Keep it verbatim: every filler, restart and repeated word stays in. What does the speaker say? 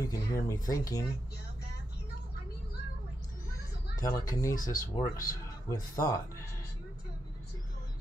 You can hear me thinking. Telekinesis works with thought.